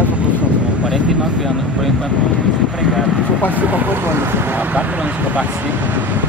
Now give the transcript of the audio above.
Sua profissão? 49 anos, por enquanto desempregado. O senhor participa há quantos anos? Há 4 anos que eu participo.